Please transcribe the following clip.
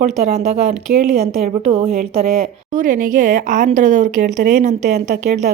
ಅಂದಾಗ ಕೇಳಿ ಅಂತ ಹೇಳ್ಬಿಟ್ಟು ಹೇಳ್ತಾರೆ. ಸೂರ್ಯನಿಗೆ ಆಂಧ್ರದವ್ರು ಕೇಳ್ತಾರೆ ಏನಂತೆ ಅಂತ ಕೇಳಿದಾಗ.